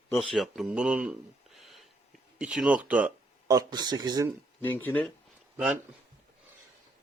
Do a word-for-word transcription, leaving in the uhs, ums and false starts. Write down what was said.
Nasıl yaptım? Bunun iki nokta altmış sekizin linkini ben.